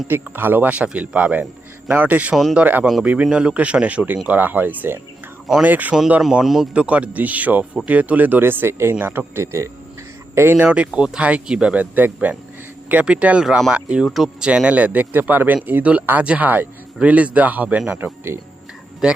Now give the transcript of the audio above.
ভালোবাসা ফিল পাবেন। নাটকটি সুন্দর এবং বিভিন্ন লোকেশনে শুটিং করা হয়েছে। অনেক সুন্দর মনমুগ্ধকর দৃশ্য ফুটিয়ে তুলে ধরেছে এই নাটকটিতে। এই নাটকটি কোথায় কিভাবে দেখবেন? ক্যাপিটাল ড্রামা ইউটিউব চ্যানেলে দেখতে পারবেন। ঈদুল আজহায় রিলিজ দেওয়া হবে নাটকটি।